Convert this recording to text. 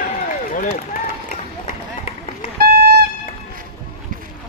Boleh.